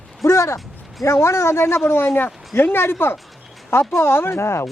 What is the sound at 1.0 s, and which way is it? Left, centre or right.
Speech, left.